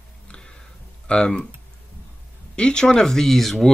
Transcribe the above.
Each one of these